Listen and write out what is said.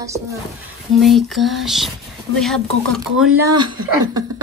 Oh my gosh, we have Coca-Cola.